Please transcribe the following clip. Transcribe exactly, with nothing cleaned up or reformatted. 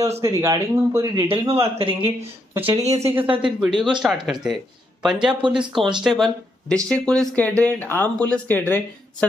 उसके रिगार्डिंग में हम पूरी डिटेल में बात करेंगे। तो चलिए इसी के साथ इस वीडियो को स्टार्ट करते हैं। Punjab police constable, district police cadre and arm police cadre.